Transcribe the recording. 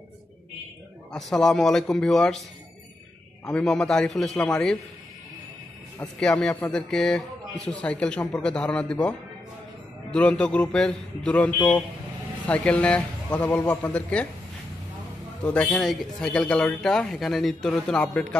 আসসালামু আলাইকুম ভিউয়ার্স, আমি মোহাম্মদ আরিফুল ইসলাম আরিফ। আজকে আমি আপনাদেরকে কিছু সাইকেল সম্পর্কে ধারণা দিব। দুরন্ত গ্রুপের দুরন্ত সাইকেল নিয়ে কথা বলবো আপনাদেরকে। তো দেখেন এই সাইকেল গ্যালারিটা, এখানে নিত্য নতুন আপডেট।